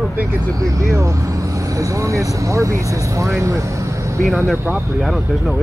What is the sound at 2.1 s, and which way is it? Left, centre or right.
Speech, right.